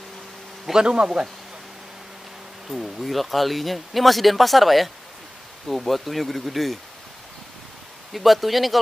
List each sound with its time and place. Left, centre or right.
0.7 s speech: right
2.7 s speech: centre
8.1 s speech: centre